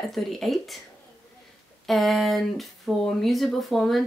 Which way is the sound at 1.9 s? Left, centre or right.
Centre.